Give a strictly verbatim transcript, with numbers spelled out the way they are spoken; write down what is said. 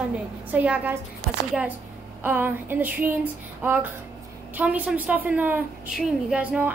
Sunday. So yeah, guys, I'll see you guys uh, in the streams. Uh, tell me some stuff in the stream. You guys know.